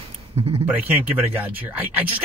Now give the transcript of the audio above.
But I can't give it a God cheer. I just